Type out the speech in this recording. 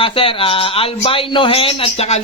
Sir, albino hen at saka